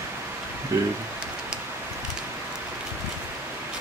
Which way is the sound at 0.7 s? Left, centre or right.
Right.